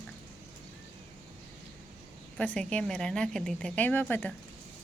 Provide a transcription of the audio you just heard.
પછી કેમેરા નાખી દીધા કઈ બાપા તો.